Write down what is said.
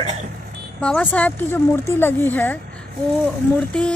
बाबा साहेब की जो मूर्ति लगी है वो मूर्ति।